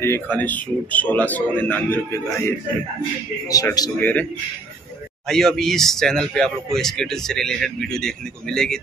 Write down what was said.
ये खाली सूट 1699 रुपये का है, ये शर्ट्स वगैरह। भाइयों अभी इस चैनल पे आप लोग को स्केटिंग से रिलेटेड वीडियो देखने को मिलेगी।